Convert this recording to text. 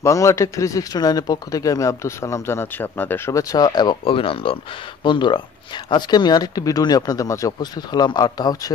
বাংলাটেক 369-এর পক্ষ থেকে আমি আব্দুল সালাম জানাচ্ছি আপনাদের শুভেচ্ছা এবং অভিনন্দন। বন্ধুরা, আজকে আমি আরেকটি ভিডিও নিয়ে আপনাদের মাঝে উপস্থিত হলাম, আর তা হচ্ছে